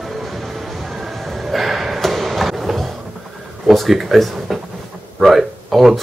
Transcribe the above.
What's good, guys? Right, I want to